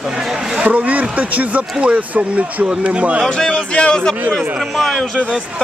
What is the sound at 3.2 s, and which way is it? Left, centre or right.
Speech, centre.